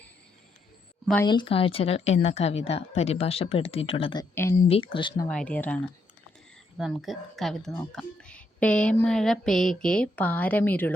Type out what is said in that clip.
വയൽ കാഴ്ചകൾ എന്ന കവിത പരിഭാഷപ്പെടുത്തിയിട്ടുള്ളത് NV കൃഷ്ണവാര്യറാണ്. അപ്പോൾ നമുക്ക് കവിത നോക്കാം. പേമഴ പേകെ പാരമിരുളും.